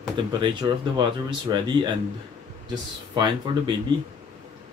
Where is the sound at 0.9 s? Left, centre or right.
Centre.